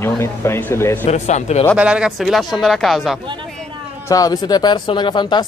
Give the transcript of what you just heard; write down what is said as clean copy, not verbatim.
Interessante, vero? Vabbè, ragazzi, vi lascio andare a casa. Ciao, vi siete persi una fantastica.